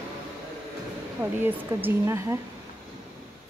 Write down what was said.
और ये इसका जीना है।